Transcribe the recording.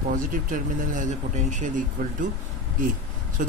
Positive terminal has a potential equal to E. So